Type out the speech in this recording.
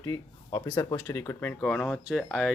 Officer পোস্টে recruitment করানো হচ্ছে।